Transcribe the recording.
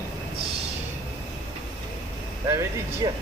É meio de dia.